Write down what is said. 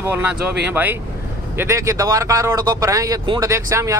बोलना जो भी है भाई। ये देखिए द्वारका रोड के ऊपर है ये खूंट देख श्याम।